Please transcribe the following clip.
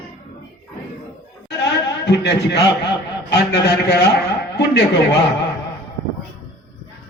पुण्याची काम. अन्नदान करा, पुण्य कमवा.